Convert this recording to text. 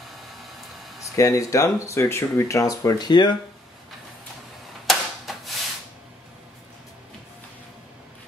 Scan is done, so it should be transferred here.